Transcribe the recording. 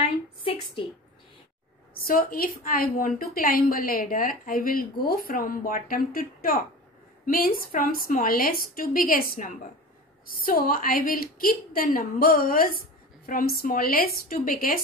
60. So if I want to climb a ladder, I will go from bottom to top, means from smallest to biggest number. So I will keep the numbers from smallest to biggest.